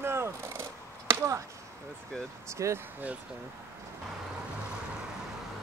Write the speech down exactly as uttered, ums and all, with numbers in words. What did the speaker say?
No. Fuck. That's good. It's good? Yeah, it's fine.